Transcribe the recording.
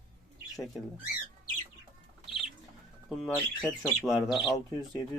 Şu şekilde. Bunlar pet shoplarda 600-700.